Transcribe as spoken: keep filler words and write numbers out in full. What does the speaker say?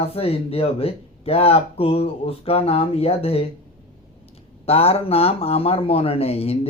আছে? হিন্দি হবে, क्या आपको उसका नाम याद है? তার নাম আমার মনে নেই। হিন্দি।